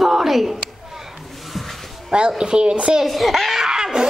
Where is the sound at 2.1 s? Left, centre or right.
Right.